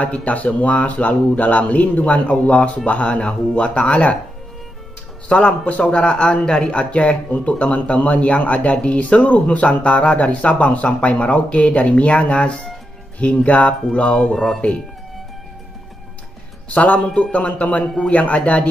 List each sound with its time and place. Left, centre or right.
0.0 s speech: left
5.3 s speech: left
16.6 s speech: left